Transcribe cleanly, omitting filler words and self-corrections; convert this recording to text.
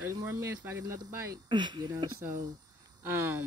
30 more minutes if I get another bite, you know. So.